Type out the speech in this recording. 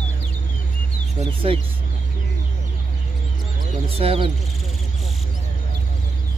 26, 27.